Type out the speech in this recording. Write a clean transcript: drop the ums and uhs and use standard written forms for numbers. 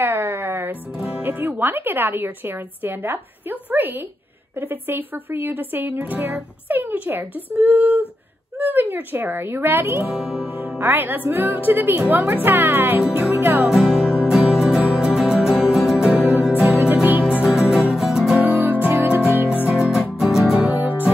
If you want to get out of your chair and stand up, feel free. But if it's safer for you to stay in your chair, stay in your chair. Just move in your chair. Are you ready? All right, let's move to the beat one more time. Here we go. Move to the beat. Move to the beat. Move to